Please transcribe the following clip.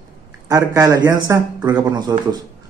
Arca de la Alianza, ruega por nosotros.